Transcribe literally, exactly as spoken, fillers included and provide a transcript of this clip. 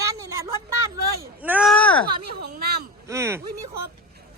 นี่แหละรถบ้านเลย เนอะ ว่ามีห้องน้ำ อืม อุ้ยมีครบ